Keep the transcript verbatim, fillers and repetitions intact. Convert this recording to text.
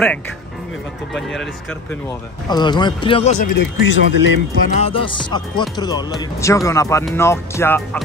Frank. Mi hai fatto bagnare le scarpe nuove. Allora, come prima cosa vedo che qui ci sono delle empanadas a quattro dollari. Diciamo che è una pannocchia a